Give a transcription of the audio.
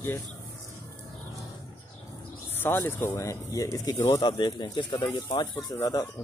ये साल इसको हुए हैं। ये इसकी ग्रोथ आप देख लें किस कदर, ये 5 फुट से ज़्यादा।